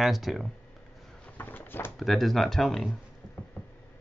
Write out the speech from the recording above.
Has to. But that does not tell me.